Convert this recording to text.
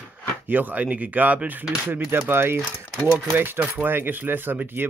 Hier auch einige Gabelschlüssel mit dabei, Burgwächter, Vorhängeschlösser mit